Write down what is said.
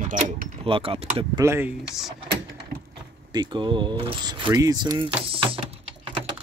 I'll lock up the place because reasons.